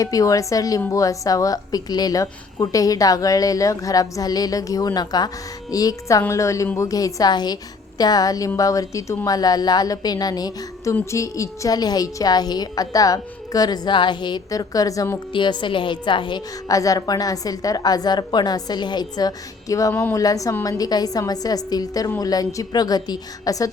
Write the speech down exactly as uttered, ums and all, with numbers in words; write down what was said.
पिवळसर लिंबू असावं, पिकलेलं, कुठेही डागळलेलं, खराब झालेलं घेऊ नका. एक चांगलं लिंबू घ्यायचं आहे. त्या लिंबावरती तुम्हाला लाल पेनाने तुमची इच्छा लिहायची आहे. आता कर्ज आहे तर कर्जमुक्ती असं लिहायचं आहे. आजारपण असेल तर आजारपण असं लिहायचं किंवा मग मुलांसंबंधी काही समस्या असतील तर मुलांची प्रगती असं.